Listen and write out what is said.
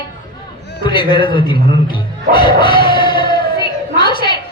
तुले गरज होती म्हणून की. मावशे.